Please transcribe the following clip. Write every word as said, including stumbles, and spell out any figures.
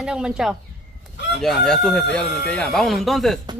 Manchado. Ya, ya estuvo, jefe, ya lo limpié ya. Vámonos entonces.